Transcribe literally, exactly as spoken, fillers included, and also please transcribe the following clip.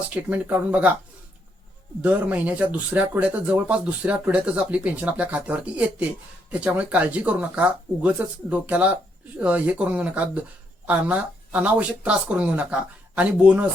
Statement काढून बघा, दर महिन्याच्या दुसऱ्या आठवड्यातच, जवळपास दुसऱ्या आठवड्यातच आपली पेन्शन आपल्या खात्यावरती येते. त्याच्यामुळे काळजी करू नका, उगच डोक्याला अ, हे करून घेऊ नका, अना अनावश्यक त्रास करून घेऊ नका. आणि बोनस.